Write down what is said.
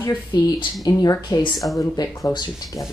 Your feet, in your case, a little bit closer together.